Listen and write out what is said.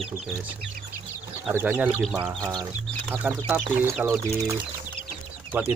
Itu guys, harganya lebih mahal. Akan tetapi kalau dibuat.